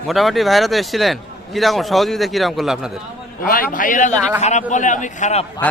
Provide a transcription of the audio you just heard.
মোটামুটি ভাইরা তো এসেছিলেন, কিরকম সহযোগিতা কিরকম করলো আপনাদের? ভাই, ভাইয়েরা যদি খারাপ বলে আমি খারাপ।